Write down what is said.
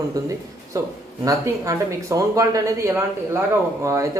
ఉంటుంది. So nothing అంటే మీకు సౌండ్ క్వాలిటీ అనేది ఎలాగా అయితే.